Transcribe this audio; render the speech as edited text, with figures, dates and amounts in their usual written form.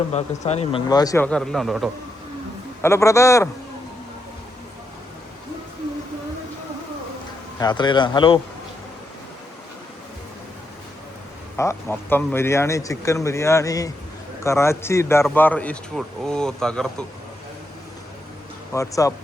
പാകിസ്ഥാനി, ബംഗ്ലാദേശി ആൾക്കാരെല്ലാം ഉണ്ട് കേട്ടോ. Hello brother, യാത്രയില്ല. ഹലോ. ആ മൊത്തം biryani, chicken biryani, Karachi Darbar east food. ഓ തകർത്തു. വാട്സാപ്പ്.